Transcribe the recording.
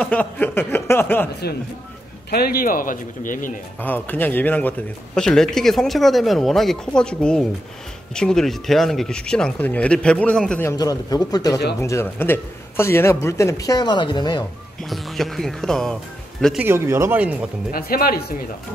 지금 탈기가 와가지고 좀 예민해요. 아, 그냥 예민한 것 같아요. 사실 retic이 성체가 되면 워낙에 커가지고 이 친구들이 이제 대하는 게 그렇게 쉽지는 않거든요. 애들 배부른 상태에서 얌전한데 배고플 때가 좀 문제잖아요. 근데 사실 얘네가 물 때는 피할 만하기는 해요. 근데 크기가 크긴 크다. Retic이 여기 여러 마리 있는 것 같던데? 한 3마리 있습니다.